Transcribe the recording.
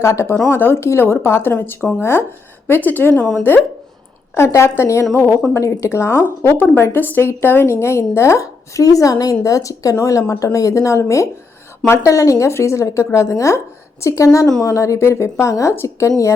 காட்ட போகிறோம். அதாவது கீழே ஒரு பாத்திரம் வச்சுக்கோங்க. வச்சுட்டு நம்ம வந்து டேப் தண்ணியை நம்ம ஓப்பன் பண்ணி விட்டுக்கலாம். ஓப்பன் பண்ணிவிட்டு ஸ்ட்ரெயிட்டாகவே நீங்கள் இந்த ஃப்ரீஸான இந்த சிக்கனோ இல்லை மட்டனோ எதுனாலுமே மட்டனில் நீங்கள் ஃப்ரீஸரில் வைக்கக்கூடாதுங்க. சிக்கன் தான் நம்ம நிறைய பேர் வைப்பாங்க. சிக்கன்.